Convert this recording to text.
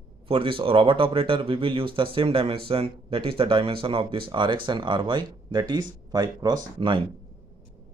For this robot operator, we will use the same dimension, that is the dimension of this Rx and Ry, that is 5 cross 9.